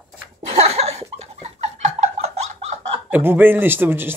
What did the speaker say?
Bu belli işte. Bu.